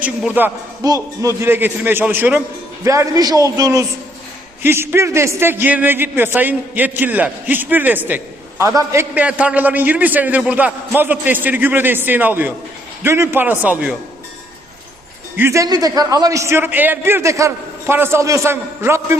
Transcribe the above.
İçin burada bunu dile getirmeye çalışıyorum. Vermiş olduğunuz hiçbir destek yerine gitmiyor sayın yetkililer. Hiçbir destek. Adam ekmeyen tarlaların 20 senedir burada mazot desteğini, gübre desteğini alıyor. Dönüm parası alıyor. 150 dekar alan istiyorum. Eğer bir dekar parası alıyorsam Rabbim